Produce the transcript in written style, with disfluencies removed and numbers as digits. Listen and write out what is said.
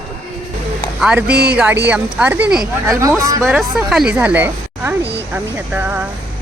अर्धी गाडी अर्धी नाही, ऑलमोस्ट बरंचसं खाली झालंय आणि आम्ही आता.